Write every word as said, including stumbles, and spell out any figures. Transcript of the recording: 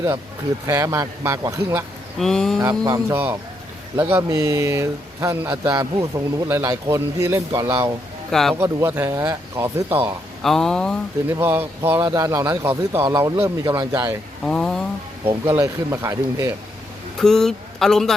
แบบคือแท้มามากว่าครึ่งละ อืม ครับความชอบ แล้วก็มีท่านอาจารย์ผู้ทรงคุณวุฒิหลาย ๆ คนที่เล่นก่อนเรา ครับ เขาก็ดูว่าแท้ขอซื้อต่อ อ๋อ ทีนี้พอพออาจารย์เหล่านั้นขอซื้อต่อเราเริ่มมีกำลังใจ อ๋อ ผมก็เลยขึ้นมาขายที่กรุงเทพ คืออารมณ์ตอน